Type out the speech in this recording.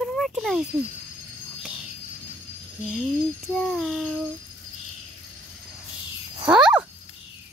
Recognize me. Okay, here we go. Huh?